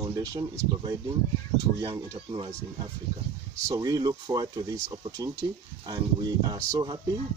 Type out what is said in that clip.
Foundation is providing to young entrepreneurs in Africa. So we look forward to this opportunity and we are so happy.